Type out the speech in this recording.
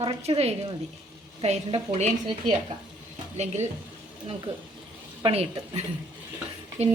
കുറച്ച് തൈര് മതി. തൈരിന്റെ പുളി അനുസരിച്ച് ചേർക്കാം, അല്ലെങ്കിൽ നമുക്ക് പണി കിട്ടും. പിന്നെ.